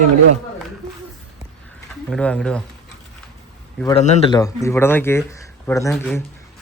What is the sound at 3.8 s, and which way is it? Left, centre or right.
A man's voice, left.